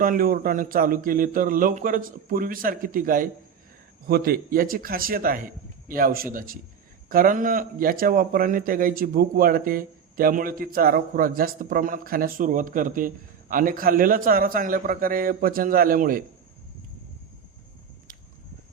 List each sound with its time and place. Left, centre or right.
0.0 s a man's voice: right